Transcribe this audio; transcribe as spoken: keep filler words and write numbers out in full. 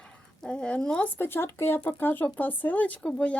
Е, Ну, спочатку я покажу посилочку, бо я.